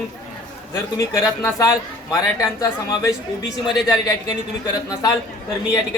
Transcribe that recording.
जर तुम्ही करत नसाल, मराठ्यांचा समावेश ओबीसी मध्ये जर या ठिकाणी तुम्ही करत नसाल, तर मी या ठिकाणी.